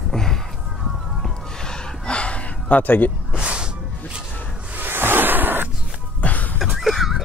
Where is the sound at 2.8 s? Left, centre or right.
Left.